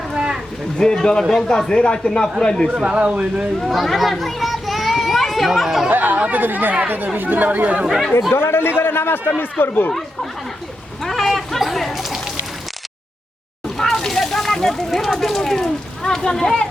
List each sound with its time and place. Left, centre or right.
0.8 s speech: centre
2.7 s speech: right
3.6 s a child's voice: centre
5.9 s speech: right
7.9 s speech: centre
8.3 s a man's voice: left
8.8 s a man's voice: left
9.4 s speech: left
11.0 s a sound: centre
13.7 s a sound: centre